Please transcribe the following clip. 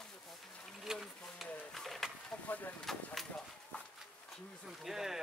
일련교회 폭파된 그 자리가 김일성 동상. 예.